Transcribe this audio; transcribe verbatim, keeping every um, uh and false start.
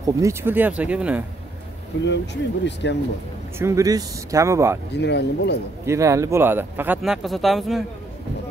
Xo'p, nechi pul deyapsiz aka buni? Puli uch ming bir yuz kami bor. uch ming bir yuz kami bor. Generalniy bo'ladi. Generalniy bo'ladi. Faqat naqdga sotamizmi?